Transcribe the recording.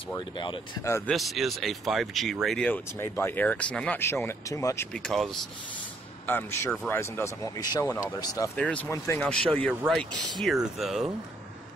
Worried about it. This is a 5G radio. It's made by Ericsson. I'm not showing it too much because I'm sure Verizon doesn't want me showing all their stuff. There is one thing I'll show you right here, though.